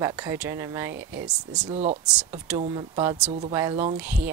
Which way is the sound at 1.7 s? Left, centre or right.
Right.